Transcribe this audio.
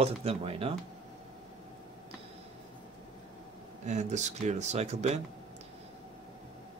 Both of them right now. And let's clear the cycle bin.